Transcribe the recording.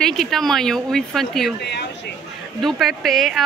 Tem que tamanho o infantil? Do PP